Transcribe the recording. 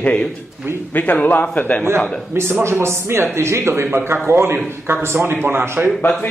Behaved. We can laugh at them how they Mi se možemo smijati Židovima kako se oni ponašaju, But we